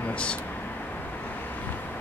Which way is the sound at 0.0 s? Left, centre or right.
Centre.